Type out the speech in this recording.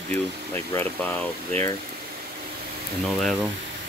Do like right about there. And all that though.